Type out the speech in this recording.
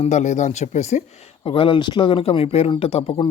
ఉందా లేదా అని చెప్పేసి. ఒకవేళ లిస్టులో కనుక మీ పేరు ఉంటే తప్పకుండా.